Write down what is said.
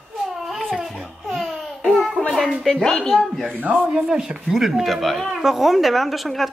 Ich sag, ja. Oh, guck mal, dein Baby. Ja, genau, ja, ich habe Nudeln mit dabei. Warum denn? Wir haben doch schon gerade